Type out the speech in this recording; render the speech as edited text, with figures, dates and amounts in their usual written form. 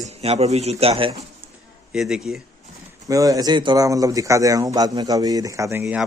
यहाँ पर भी जूता है, ये देखिए। मैं ऐसे ही थोड़ा मतलब दिखा दे रहा हूँ, बाद में कभी दिखा देंगे। यहाँ।